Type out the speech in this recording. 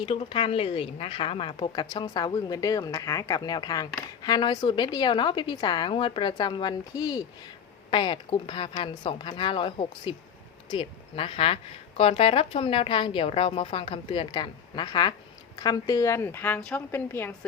ทุกท่านเลยนะคะ มาพบกับช่องสาววึงเหมือนเดิมนะคะ กับแนวทางฮานอยสูตรเม็ดเดียวเนาะพี่พี่จ๋างวดประจำวันที่ 8 กุมภาพันธ์ 2567 นะคะ ก่อนไปรับชมแนวทางเดี๋ยวเรามาฟังคำเตือนกันนะคะคำเตือนทางช่องเป็นเพียงสื่อ